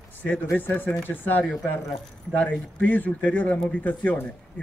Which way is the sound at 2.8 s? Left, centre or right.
Left.